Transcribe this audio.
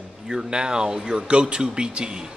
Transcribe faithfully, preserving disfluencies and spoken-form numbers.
You're now your go-to B T E.